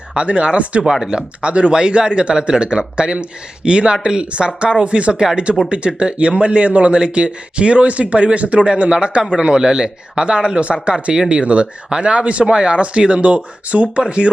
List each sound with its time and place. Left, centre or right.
0.1 s speech: right
0.9 s speech: right
1.1 s speech: right
10.6 s speech: right
10.9 s speech: right
11.3 s speech: right